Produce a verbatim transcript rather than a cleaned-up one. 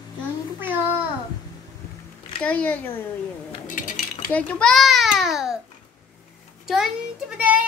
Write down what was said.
John YouTuber. Yo yo yo yo yo. YouTuber. John YouTuber.